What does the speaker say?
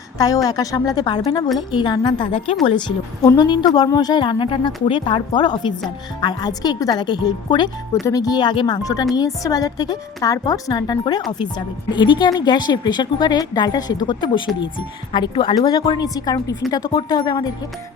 তাই ও একা সামলাতে পারবে না বলে এই রান্নার দাদাকে বলেছিল। অন্যদিন তো বরমশাই রান্না টান্না করে তারপর অফিস যান, আর আজকে একটু দাদাকে হেল্প করে প্রথমে গিয়ে আগে মাংসটা নিয়ে এসছে বাজার থেকে, তারপর স্নান টান করে অফিস যাবে। এদিকে আমি গ্যাসে প্রেশার কুকারে ডালটা সেদ্ধ করতে বসিয়ে দিয়েছি, আর একটু আলু ভাজা করে নিয়েছি, কারণ টিফিনটা তো করতে হবে আমাদেরকে।